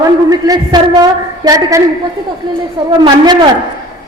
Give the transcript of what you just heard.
पावनभूमीतले सर्व या ठिकाणी उपस्थित असलेले सर्व मान्यवर.